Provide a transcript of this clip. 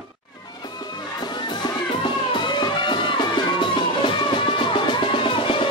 (no speech)